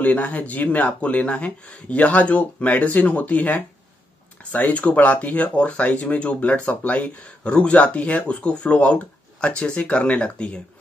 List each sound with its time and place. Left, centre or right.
0.0 s speech: left